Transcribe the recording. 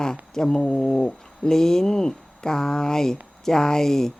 จมูก ลิ้น กาย ใจ